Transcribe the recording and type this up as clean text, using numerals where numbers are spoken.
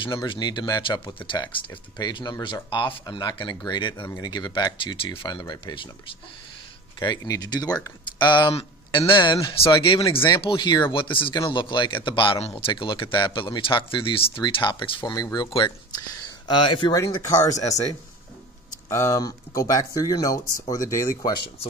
Numbers need to match up with the text. If the page numbers are off, I'm not going to grade it, and I'm going to give it back to you till you find the right page numbers. Okay, you need to do the work. And then, so I gave an example here of what this is going to look like at the bottom. We'll take a look at that, but let me talk through these three topics for me real quick. If you're writing the CARS essay, go back through your notes or the daily questions. So